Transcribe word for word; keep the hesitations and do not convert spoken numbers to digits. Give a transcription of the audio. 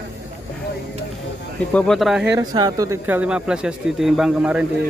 Di bobot terakhir seribu tiga ratus lima belas ya, ditimbang kemarin di.